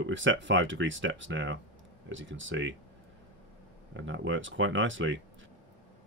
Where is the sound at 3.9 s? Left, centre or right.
Right.